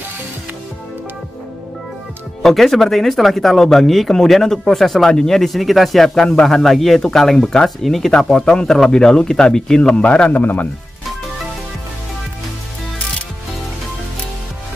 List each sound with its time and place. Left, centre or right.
2.4 s a man's voice: centre; by 10.3 s left
10.3 s speech: left